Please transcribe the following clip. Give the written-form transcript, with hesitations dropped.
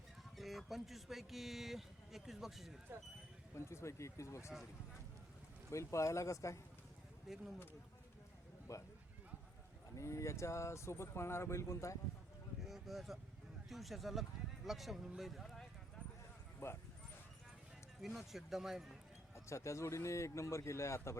ते 25 पैकी 21 बक्षीस घेतले. 25 पैकी 21 बक्षीस घेतली. बैल पळायला कसं काय? एक नंबर बैल. बर, आणि याच्यासोबत पळणारा बैल कोणता आहे? एक असा तिवशाचा लक्ष म्हणून बैल आहे. विनोद शेठ दमाय म्हणून. अच्छा, त्या जोडीने एक नंबर केला आहे आता.